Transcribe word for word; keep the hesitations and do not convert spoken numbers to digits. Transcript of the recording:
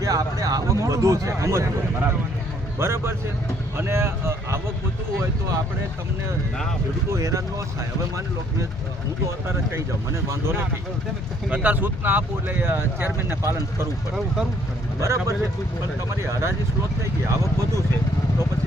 કે આપણે આવક વધુ છે, સમજજો, બરાબર છે. અને અ, આવક વધુ હોય તો આપણે તમને ખેડૂતો હેરાન ન થાય. હવે માની લો કે મેં- હું તો અત્યારે કહી જાઉં, મને વાંધો નથી. અત્યારે સૂચના આપું એટલે ચેરમેનને પાલન કરવું પડે, બરાબર છે. પણ તમારી હરાજી સ્લો થઈ ગઈ, આવક વધુ છે તો પછી.